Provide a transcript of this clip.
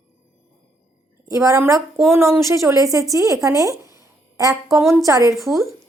এবার আমরা কোন অংশে চলে এসেছি, এখানে এক কমন চারের ফুল।